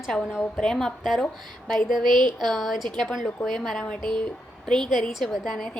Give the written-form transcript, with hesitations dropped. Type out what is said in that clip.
આવો નવો પ્રેમ આપતા રહો. By the way, જેટલા પણ લોકોએ મારા માટે પ્રે કરી છે બધાને.